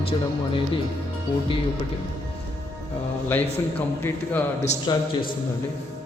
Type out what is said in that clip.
అనేది పోటీ ఒకటి లైఫ్ని కంప్లీట్గా డిస్ట్రాక్ట్ చేస్తుందండి.